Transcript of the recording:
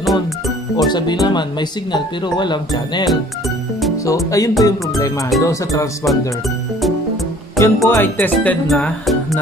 Ganun. O sabihin naman, may signal pero walang channel. So, ayun po yung problema doon sa transponder. Yan po ay tested na.